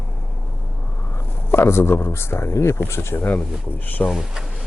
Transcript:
W bardzo dobrym stanie, nie poprzecierany, nie poniszczony.